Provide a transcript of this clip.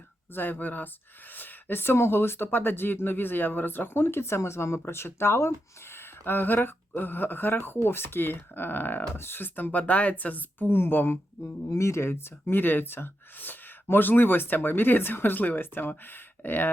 Зайвий раз. З 7 листопада діють нові заяви розрахунки. Це ми з вами прочитали. Гороховський щось там бадається з Пумбом, міряються можливостями.